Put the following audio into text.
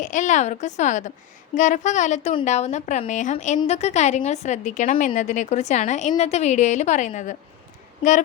എല്ലാവർക്കും സ്വാഗതം. ഗർഭകാലത്ത് ഉണ്ടാവുന്ന പ്രമേഹം എന്തൊക്കെ കാര്യങ്ങൾ ശ്രദ്ധിക്കണം എന്നതിനെക്കുറിച്ചാണ് ഇന്നത്തെ വീഡിയോയിൽ പറയുന്നത്.